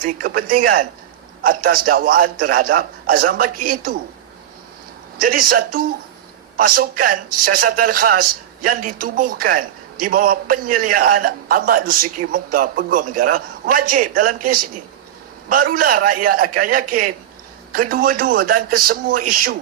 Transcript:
Kepentingan atas dakwaan terhadap Azam Baki itu. Jadi satu pasukan siasatan khas yang ditubuhkan di bawah penyeliaan Ahmad Dusuki Mokhtar, Peguam Negara, wajib dalam kes ini. Barulah rakyat akan yakin kedua-dua dan kesemua isu.